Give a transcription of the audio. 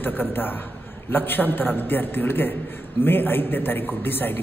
ಇರ್ತಕ್ಕಂಥ ಲಕ್ಷಾಂತರ ವಿದ್ಯಾರ್ಥಿಗಳಿಗೆ ಮೇ 5ನೇ ತಾರೀಕು ಡಿಸೈಡಿಂಗ್.